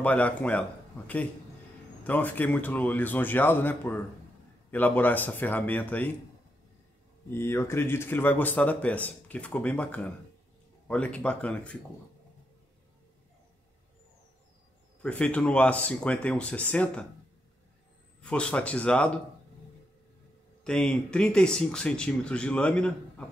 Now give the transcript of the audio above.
Trabalhar com ela, ok? Então eu fiquei muito lisonjeado, né, por elaborar essa ferramenta aí. E eu acredito que ele vai gostar da peça, porque ficou bem bacana. Olha que bacana que ficou. Foi feito no aço 5160, fosfatizado, tem 35 centímetros de lâmina.